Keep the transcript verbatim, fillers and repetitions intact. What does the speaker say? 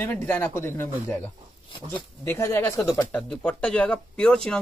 में डिजाइन आपको देखने को मिल जाएगा। और जो देखा जाएगा इसका दुपट्टा, दुपट्टा जो आएगा प्योर चिनॉन।